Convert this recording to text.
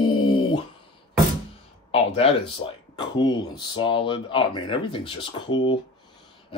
Oh, that is like cool and solid. Oh, man, everything's just cool.